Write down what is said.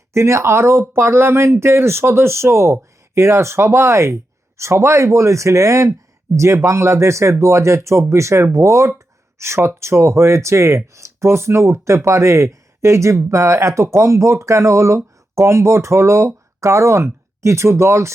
তিনি আরব পার্লামেন্টের সদস্য। এরা সবাই সবাই বলেছিলেন যে বাংলাদেশের 2024-এর ভোট স্বচ্ছ হয়েছে। প্রশ্ন উঠতে পারে, এই যে এত কম ভোট কেন হলো? কম ভোট হলো কারণ কিছু দল।